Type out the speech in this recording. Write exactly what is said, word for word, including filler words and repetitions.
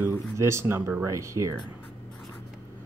This number right here.